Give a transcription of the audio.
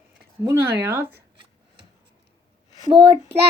Bu ne Hayat? Botlar.